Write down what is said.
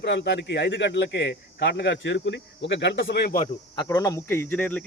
ప్రాంతానికి 5 గంటలకే కాటన్ గారు చేరుకుని ఒక గంట సమయం పాటు అక్కడ ఉన్న ముఖ్య ఇంజనీర్లకి,